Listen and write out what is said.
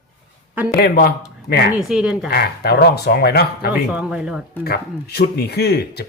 อัน เล่นบอแม่ อันนี้สี่เดือนจ้ะ แต่ร่องสองไว้เนาะถ้าวิ่ง ลองสองไว้โลด ครับ ชุดนี้คือจะ